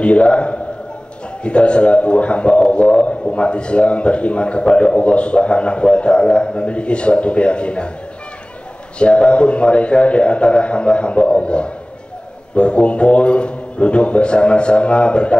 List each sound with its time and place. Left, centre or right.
0.0 s a man's voice: left
8.9 s a man's voice: left